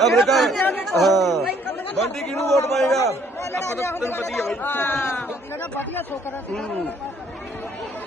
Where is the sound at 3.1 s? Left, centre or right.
Left.